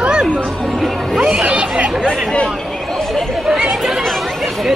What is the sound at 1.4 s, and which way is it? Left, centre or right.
Chatter, centre.